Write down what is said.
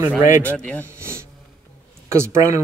And red. Yeah. Because brown and